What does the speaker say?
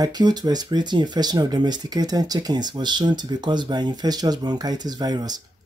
Acute respiratory infection of domesticated chickens was shown to be caused by infectious bronchitis virus.